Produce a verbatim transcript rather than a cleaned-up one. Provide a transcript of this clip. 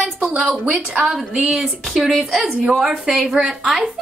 Below which of these cuties is your favorite. I think